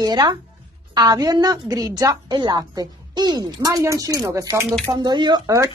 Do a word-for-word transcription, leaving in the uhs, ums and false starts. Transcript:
Nera, avion, grigia e latte. Il maglioncino che sto indossando io.